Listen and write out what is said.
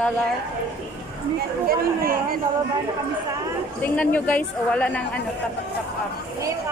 Dito po kami ngayon, bababa na kami sa... Tingnan nyo guys, oh, wala nang ano, top up, top up.